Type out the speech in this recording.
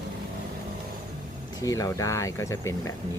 ที่เราได้ก็จะเป็นแบบนี้